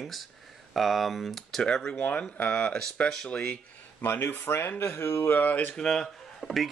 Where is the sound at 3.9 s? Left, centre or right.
Left.